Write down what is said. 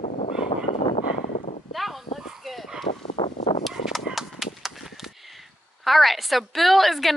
That one looks good. All right, so Bill is going